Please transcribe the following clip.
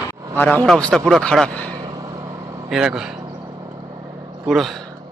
আর আমার অবস্থা পুরো খারাপ, এ দেখো পুরো।